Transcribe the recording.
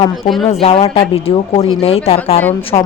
সম্পূর্ণ যাওয়াটা ভিডিও করি নাই, তার কারণ।